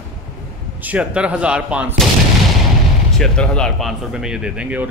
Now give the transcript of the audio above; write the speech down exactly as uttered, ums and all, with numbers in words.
छिहत्तर हज़ार पाँच सौ रुपये, छिहत्तर हज़ार पाँच सौ रुपये में ये दे देंगे। और।